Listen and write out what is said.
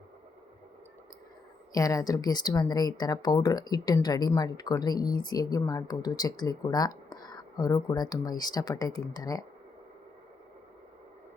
ಯಾರಾದರೂ ಗೆಸ್ಟ್ ಬಂದರೆ ಈ ಥರ ಪೌಡ್ರ್ ಹಿಟ್ಟನ್ನು ರೆಡಿ ಮಾಡಿಟ್ಕೊಂಡ್ರೆ ಈಸಿಯಾಗಿ ಮಾಡ್ಬೋದು. ಚಕ್ಲಿ ಕೂಡ ಅವರು ಕೂಡ ತುಂಬ ಇಷ್ಟಪಟ್ಟೆ ತಿಂತಾರೆ.